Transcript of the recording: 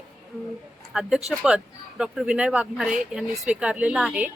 अध्यक्षपद डॉक्टर विनय वाघमारे यांनी स्वीकारलेलं आहे.